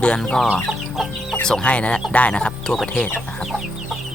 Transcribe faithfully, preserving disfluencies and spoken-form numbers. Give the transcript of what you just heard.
เดือนก็ ส่งให้นะได้นะครับ ทั่วประเทศนะครับ